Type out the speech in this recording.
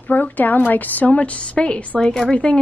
Broke down like so much space. Like everything